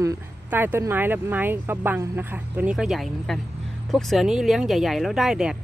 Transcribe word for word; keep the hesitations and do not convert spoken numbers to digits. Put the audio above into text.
ใต้ต้นไม้แล้วไม้ก็บังนะคะ ตัวนี้ก็ใหญ่เหมือนกัน พวกเสือนี้เลี้ยงใหญ่ๆแล้วได้แดด